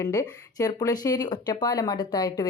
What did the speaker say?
ഉണ്ട്. ചെർപ്പുളശ്ശേരി ഒറ്റപ്പാലം അടുത്തായിട്ട്.